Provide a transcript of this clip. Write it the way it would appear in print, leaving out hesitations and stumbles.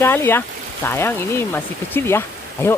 Kali ya. Sayang ini masih kecil ya. Ayo.